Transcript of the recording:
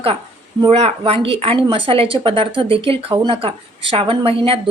मुळा, वांगी आणि मसाल्याचे पदार्थ देखील खाऊ नका. श्रावण महिन्यात.